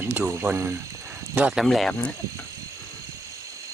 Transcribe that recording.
อยู่บน ยอดแหลมๆนะ